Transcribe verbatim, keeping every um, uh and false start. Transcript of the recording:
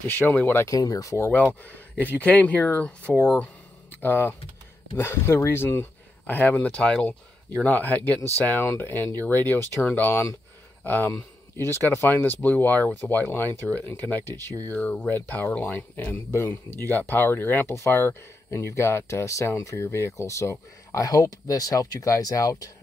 Just show me what I came here for. Well, if you came here for uh, the, the reason I have in the title, you're not getting sound and your radio's turned on, um, you just gotta find this blue wire with the white line through it and connect it to your red power line, and boom, you got power to your amplifier and you've got uh, sound for your vehicle. So I hope this helped you guys out.